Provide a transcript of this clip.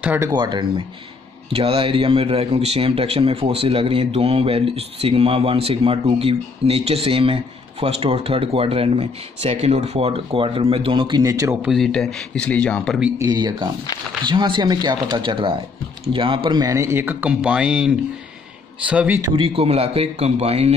Third quadrant में ज़्यादा area मिल रहा है क्योंकि सेम डायरेक्शन में फोर्सेज लग रही हैं, दोनों value sigma 1 sigma 2 की नेचर सेम है फर्स्ट और थर्ड क्वाड्रेंट में। सेकंड और फोर्थ क्वाड्रेंट में दोनों की नेचर ऑपोजिट है, इसलिए यहाँ पर भी एरिया कम। यहाँ से हमें क्या पता चल रहा है, यहाँ पर मैंने एक कंबाइंड सभी थ्योरी को मिलाकर एक कंबाइंड।